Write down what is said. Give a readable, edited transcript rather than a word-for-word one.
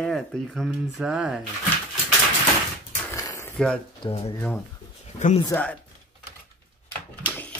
Yeah, I thought you come inside. God darn, come on. Come inside.